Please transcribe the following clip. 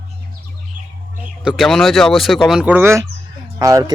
তো কেমন হয়েছে অবশ্যই কমেন্ট করবে। আর।